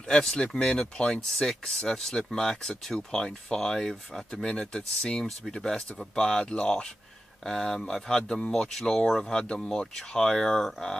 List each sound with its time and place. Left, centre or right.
0.1 s speech: centre